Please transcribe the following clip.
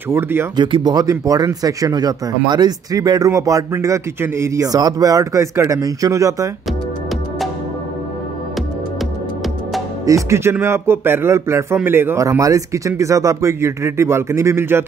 छोड़ दिया, जो कि बहुत इंपॉर्टेंट सेक्शन हो जाता है। हमारे इस 3 बेडरूम अपार्टमेंट का kitchen area 7 by 8 का इसका डायमेंशन हो जाता है। इस किचन में आपको पैरेलल प्लेटफॉर्म मिलेगा और हमारे इस किचन के साथ आपको एक यूटिलिटी बालकनी भी मिल जाती।